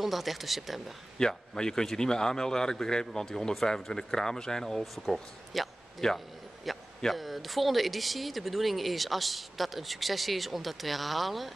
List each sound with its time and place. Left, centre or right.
0.0 s speech: centre
1.1 s a man's voice: centre
4.9 s speech: centre
5.9 s a man's voice: centre